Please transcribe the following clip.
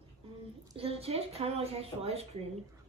Because it tastes kind of like actual ice cream.